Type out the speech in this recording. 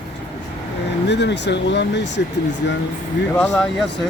Ne demek ister? Olan ne hissettiniz yani? Büyük Vallahi yazık.